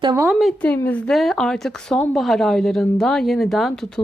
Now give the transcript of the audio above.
Devam ettiğimizde artık sonbahar aylarında yeniden